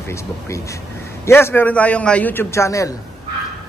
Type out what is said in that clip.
Facebook page. Yes, meron tayong YouTube channel.